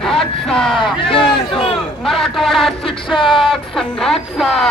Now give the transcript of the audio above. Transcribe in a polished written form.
मराठवाडा शिक्षक संघाचा.